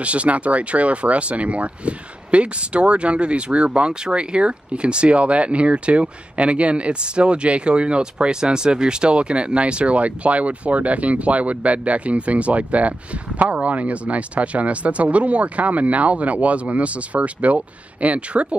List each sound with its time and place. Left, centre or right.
0.0 s speech: right